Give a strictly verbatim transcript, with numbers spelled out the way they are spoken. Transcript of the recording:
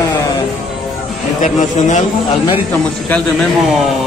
Internacional al mérito musical de Memo.